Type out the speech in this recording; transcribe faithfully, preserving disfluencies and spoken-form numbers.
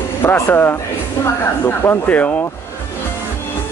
Praça do Panteão.